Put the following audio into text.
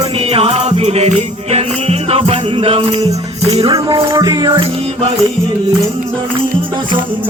ദുനിയാവിലെനിക്കെന്തു ബന്ധം? ഇരുൾ മൂടിയൊരീ വഴിയിൽ എന്തുണ്ട് സ്വന്തം?